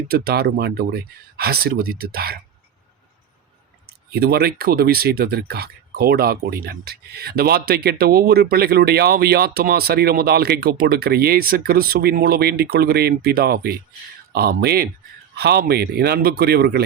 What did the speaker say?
தாரும் ஆண்டவரே, ஆசீர்வதித்து தாரும். இதுவரைக்கும் உதவி செய்ததற்காக கோடா கோடி நன்றி. இந்த வார்த்தை கேட்ட ஒவ்வொரு பிள்ளைகளுடைய ஆவி, ஆத்மா, சரீரம் முதல்கைக்கு ஒப்படுக்கிற இயேசு கிறிஸ்துவின் மூலம் வேண்டிக் கொள்கிறேன் பிதாவே, ஆமேன், ஆமேன். என் அன்புக்குரியவர்களே.